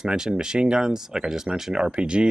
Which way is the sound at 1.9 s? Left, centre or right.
Right.